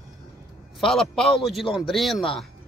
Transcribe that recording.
Fala Paulo de Londrina.